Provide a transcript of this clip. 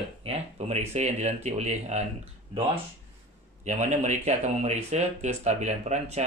Ya, pemeriksa yang dilantik oleh DOSH, yang mana mereka akan memeriksa kestabilan perancang.